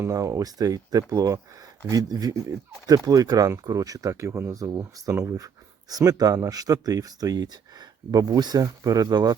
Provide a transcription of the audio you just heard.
На ось цей теплоекран, коротше, так його назову, встановив. Сметана, штатив стоїть. Бабуся передала.